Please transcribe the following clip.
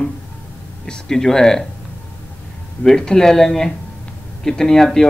इसकी जो है विड्थ ले लेंगे, कितनी आती है।